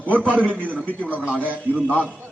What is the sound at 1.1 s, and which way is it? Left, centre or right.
Speech, right.